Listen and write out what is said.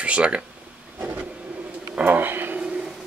For a second. Oh.